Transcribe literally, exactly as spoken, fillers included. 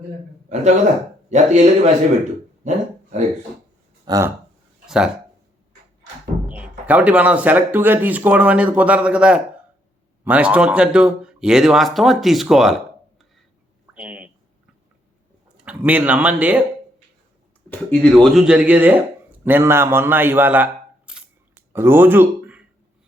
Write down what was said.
వెళ్తావు కదా, జాగ్రత్తగా వెళ్ళాక మెసేజ్ పెట్టు. నేను హరే కృష్ణ. ఆ, సార్, కాబట్టి మనం సెలెక్టివ్గా తీసుకోవడం అనేది కుదరదు కదా. మన ఇష్టం వచ్చినట్టు ఏది వాస్తవం అది తీసుకోవాలి. మీరు నమ్మండి, ఇది రోజు జరిగేదే. నిన్న మొన్న ఇవాళ రోజు.